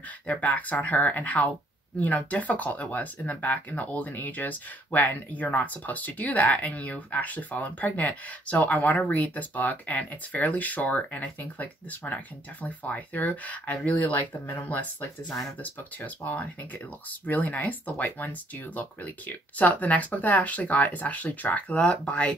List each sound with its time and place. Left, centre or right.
0.3 s speech: left
17.3 s speech: left